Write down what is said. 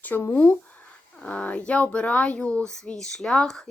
Чому я обираю свій шлях?